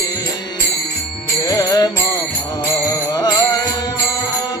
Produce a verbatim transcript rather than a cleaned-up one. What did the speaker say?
প্রেম।